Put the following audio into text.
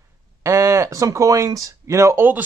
Some coins, you know, all the